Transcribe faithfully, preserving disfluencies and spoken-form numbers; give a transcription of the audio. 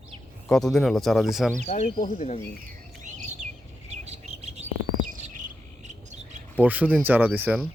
কতদিন হলো চারা দিছেন? পরশু দিন আমি। পরশু দিন চারা দিছেন।